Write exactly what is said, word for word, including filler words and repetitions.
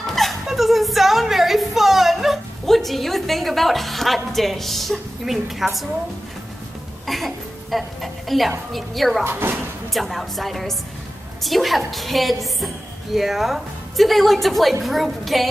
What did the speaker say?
That doesn't sound very fun. What do you think about hot dish? You mean casserole? uh, uh, no, you're wrong. Dumb outsiders. Do you have kids? Yeah. Do they like to play group games?